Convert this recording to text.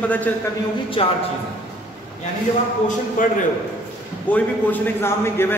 पता करनी होगी चार चीजें। यानी जब आप क्वेश्चन पढ़ रहे हो, कोई भी क्वेश्चन एग्जाम में गिवन।